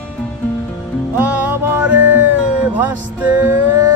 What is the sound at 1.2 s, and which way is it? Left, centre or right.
Music, right.